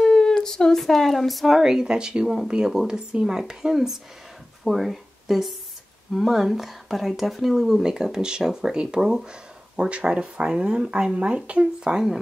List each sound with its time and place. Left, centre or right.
0.0 s speech: centre